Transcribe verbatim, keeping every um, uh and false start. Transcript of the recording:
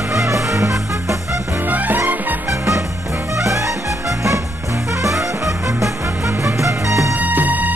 (no speech)